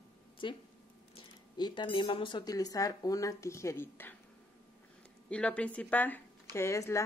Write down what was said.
¿Sí? Y también vamos a utilizar una tijerita. Y lo principal, que es la